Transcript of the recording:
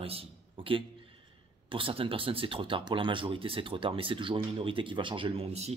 Ici, ok? Pour certaines personnes, c'est trop tard. Pour la majorité, c'est trop tard. Mais c'est toujours une minorité qui va changer le monde ici.